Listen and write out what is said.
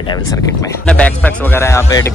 Devil circuit में। Backpacks वगैरह यहाँ पे।